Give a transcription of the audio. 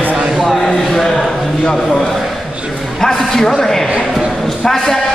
Pass it to your other hand. Just pass that.